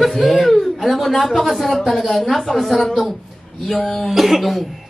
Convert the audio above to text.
Kasi, alam mo, napakasarap talaga. Napakasarap nung.